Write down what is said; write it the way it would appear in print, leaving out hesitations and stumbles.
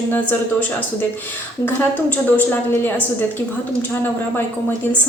नजर दोष असू देत, घरात तुमच्या दोष लागलेले असू देत किंवा तुमच्या नवरा बायकोमधील.